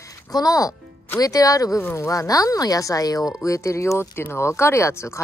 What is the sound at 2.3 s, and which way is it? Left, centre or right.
Speech, left.